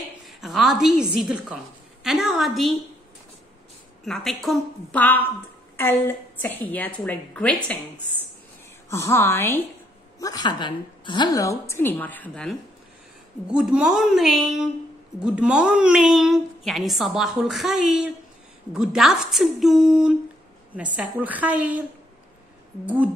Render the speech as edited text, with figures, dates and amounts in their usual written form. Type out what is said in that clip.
غادي يزيد لكم. أنا غادي نعطيكم بعض التحيات ولا greetings. Hi مرحبا، hello تاني مرحبا، good morning، good morning يعني صباح الخير، good afternoon مساء الخير، good.